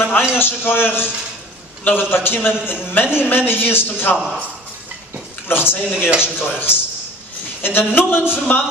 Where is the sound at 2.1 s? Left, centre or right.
Left.